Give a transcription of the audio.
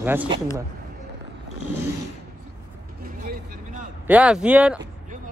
Was şunlar? Ya Viyen.